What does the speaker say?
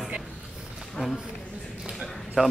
And